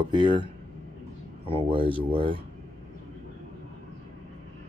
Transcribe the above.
Up here, I'm a ways away.